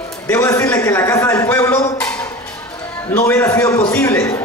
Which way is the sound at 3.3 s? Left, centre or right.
Centre.